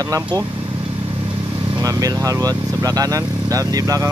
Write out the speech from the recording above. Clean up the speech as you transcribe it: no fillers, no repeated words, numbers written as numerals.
Lampu mengambil haluan sebelah kanan, dan di belakang.